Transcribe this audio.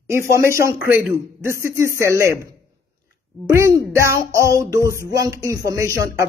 Information cradle, the city celeb. Bring down all those wrong information.